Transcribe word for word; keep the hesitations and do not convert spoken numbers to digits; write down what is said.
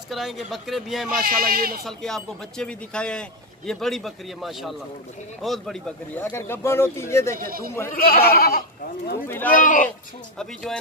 कराएंगे। बकरे भी हैं माशाल्लाह, ये नस्ल के आपको बच्चे भी दिखाए हैं। ये बड़ी बकरी है माशाल्लाह, बहुत बड़ी बकरी है। अगर गब्बन होती, ये देखें दुम दुम हिला रही है अभी जो है।